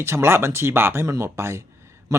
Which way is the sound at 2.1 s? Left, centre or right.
Right.